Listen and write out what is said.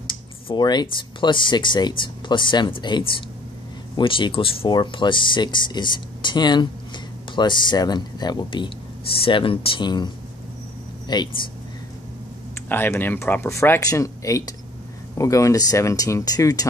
4 eighths plus 6 eighths plus 7 eighths, which equals 4 plus 6 is 10, plus 7, that will be 17 eighths. I have an improper fraction. 8 will go into 17 2 times.